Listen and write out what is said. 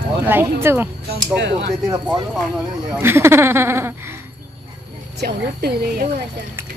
Lại tu. Chậu nó từ đây.